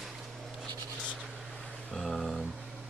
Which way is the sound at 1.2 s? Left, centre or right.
Centre.